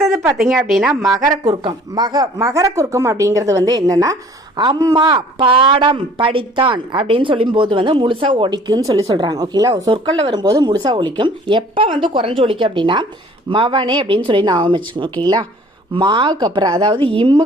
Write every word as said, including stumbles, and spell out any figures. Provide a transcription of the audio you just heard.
அடுத்தது பார்த்தீங்க அப்படின்னா மகர குறுக்கம். மக மகர குறுக்கம் அப்படிங்கிறது வந்து என்னென்னா, அம்மா பாடம் படித்தான் அப்படின்னு சொல்லும்போது வந்து முழுசாக ஒலிக்குன்னு சொல்லி சொல்கிறாங்க. ஓகேங்களா? சொற்களில் வரும்போது முழுசாக ஒலிக்கும். எப்போ வந்து குறைஞ்சு ஒலிக்கும் அப்படின்னா மவனே அப்படின்னு சொல்லி நான் வச்சுக்கோங்க. ஓகேங்களா? மாவுக்கு அப்புறம், அதாவது இம்மு.